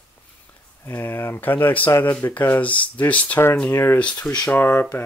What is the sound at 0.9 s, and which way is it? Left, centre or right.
Speech, left.